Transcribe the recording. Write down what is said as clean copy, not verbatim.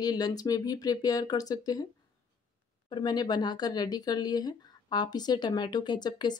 लिए लंच में भी प्रिपेयर कर सकते हैं। पर मैंने बनाकर रेडी कर लिए हैं। आप इसे टमाटो केचप के